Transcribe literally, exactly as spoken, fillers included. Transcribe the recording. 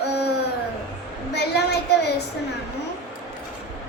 బెల్లం అయితే వేస్తున్నాను.